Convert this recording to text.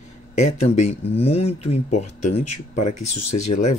É também muito importante para que isso seja levado.